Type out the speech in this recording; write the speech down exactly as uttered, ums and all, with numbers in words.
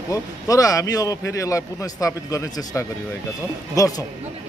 तर हामी अब फेरि यसलाई पुनर्स्थापित गर्ने चेष्टा गरिरहेका छौँ, गर्छौँ।